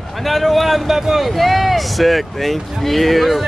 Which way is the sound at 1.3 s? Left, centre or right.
Centre.